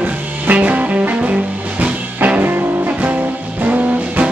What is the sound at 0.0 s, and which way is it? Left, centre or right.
Music, right.